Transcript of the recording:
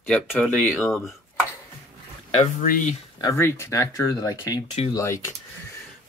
Yep, totally. Every connector that I came to, like